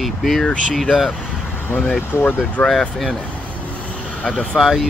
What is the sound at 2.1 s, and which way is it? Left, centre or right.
Speech, left.